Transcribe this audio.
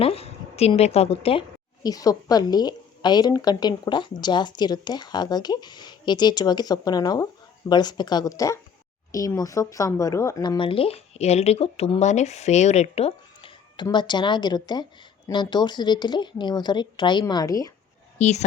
ತಿನ್ನಬೇಕಾಗುತ್ತೆ. ಈ ಸೊಪ್ಪಲ್ಲಿ iron content ಕೂಡ ಜಾಸ್ತಿ ಇರುತ್ತೆ. ಹಾಗಾಗಿ ಯಥೇಚ್ಛವಾಗಿ ಸೊಪ್ಪನ್ನು ನಾವು ಬಳಸಬೇಕಾಗುತ್ತೆ. ಈ ಮೊಸೊಪ್ಪು ಸಾಂಬಾರು ನಮ್ಮಲ್ಲಿ ಎಲ್ರಿಗೂ ತುಂಬಾ ಫೇವ್ರೆಟ್ಟು, ತುಂಬ ಚೆನ್ನಾಗಿರುತ್ತೆ. ನಾನು ತೋರಿಸಿದ ರೀತಿಲಿ ನೀವು ಒಂದ್ಸರಿ ಟ್ರೈ ಮಾಡಿ. ಈ.